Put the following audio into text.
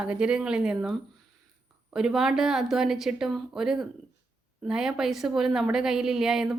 സാഹചര്യങ്ങളിൽ നിന്നും ഒരുപാട് അധ്വാനിച്ചിട്ടും ഒരു നയ പൈസ പോലും നമ്മുടെ കയ്യിലില്ല എന്ന്.